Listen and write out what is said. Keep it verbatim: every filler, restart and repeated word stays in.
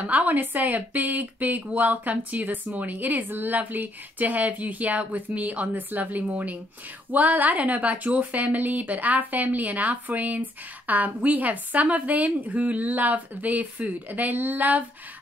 I want to say a big, big welcome to you this morning. It is lovely to have you here with me on this lovely morning. Well, I don't know about your family, but our family and our friends, um, we have some of them who love their food. They love